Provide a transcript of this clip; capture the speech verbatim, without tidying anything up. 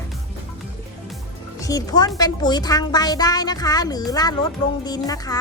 ฉีดพ่นเป็นปุ๋ยทางใบได้นะคะ หรือราดรดลงดินนะคะ